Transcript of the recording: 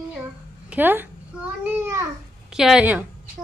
क्या क्या है यहाँ?